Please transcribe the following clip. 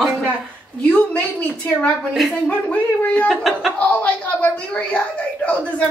And you made me tear up when you said, when we were young. I was like, oh my God, when we were young, I know this.